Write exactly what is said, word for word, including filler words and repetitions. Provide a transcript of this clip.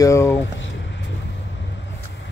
Go.